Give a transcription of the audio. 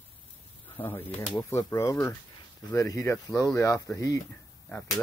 Oh yeah, we'll flip her over. Just let it heat up slowly off the heat after that.